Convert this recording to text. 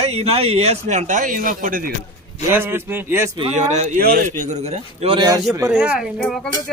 ఈయన ఏఎస్పీ అంట, ఈయన ఫోటో దిగండి. ఏఎస్పీ ఎవరు? చెప్పారు?